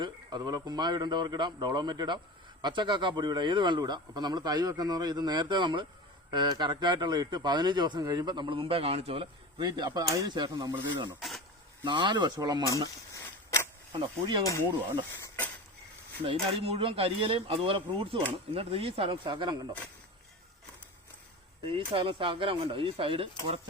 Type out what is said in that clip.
അതുപോലെ കുമ്മായ ഇടേണ്ടവർക്ക് ഇടാം, ഡോളോമേറ്റ് ഇടാം, പച്ചക്കാക്കാപ്പൊടി ഇടാം, ഏത് വേണമെങ്കിലും ഇടാം. അപ്പം നമ്മൾ തൈ വെക്കുന്ന പറഞ്ഞാൽ ഇത് നേരത്തെ നമ്മൾ കറക്റ്റായിട്ടുള്ള ഇട്ട് 15 ദിവസം കഴിയുമ്പോൾ നമ്മൾ മുമ്പേ കാണിച്ച പോലെ ട്രീറ്റ്. അപ്പം അതിന് ശേഷം നമ്മൾ ഇത് കണ്ടോ, 4 വശമുള്ള മണ്ണ് കണ്ടോ, കുഴി അങ്ങ് മൂടുക കണ്ടോ. ഇതിനടി മുഴുവൻ കരിയിലയും അതുപോലെ ഫ്രൂട്ട്സുമാണ്. എന്നിട്ട് ഈ സ്ഥലം ശകലം കണ്ടോ, ഈ സ്ഥലം ശകലം കണ്ടോ, ഈ സൈഡ് കുറച്ച്.